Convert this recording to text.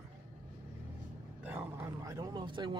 Down, I don't know if they want.